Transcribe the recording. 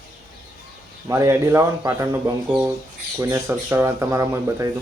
મારી આઈડી લાવો ને, પાટણનો બંકો કોઈને સર્ચ કરવા તમારામાં બતાવી દઉં.